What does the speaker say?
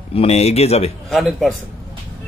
মানে এগিয়ে যাবে? 100%।